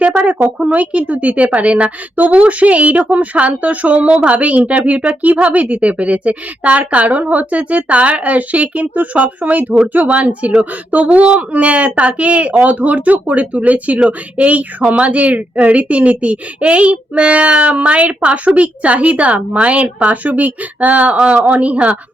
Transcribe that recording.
পারে? কখনোই কিন্তু দিতে পারে না। তবুও সে এইরকম শান্ত সৌম্যভাবে ইন্টারভিউটা কিভাবে দিতে পেরেছে? তার কারণ হচ্ছে যে সে কিন্তু সবসময় ধৈর্যবান ছিল। তবুও তাকে অধৈর্য করে তুলেছিল এই সমাজের রীতিনীতি, এই মায়ের পাশবিক চাহিদা, মায়ের পাশবিক অনীহা।